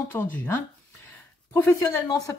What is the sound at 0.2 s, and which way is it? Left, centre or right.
Speech, left.